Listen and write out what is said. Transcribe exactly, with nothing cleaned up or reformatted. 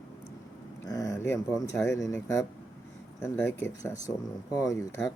อ่าเลี่ยมพร้อมใช้เลยนะครับ ท่านใดเก็บสะสมหลวงพ่ออยู่ทัก